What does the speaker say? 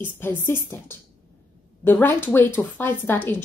Is persistent. The right way to fight that injustice.